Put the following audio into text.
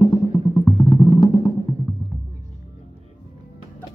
(no speech)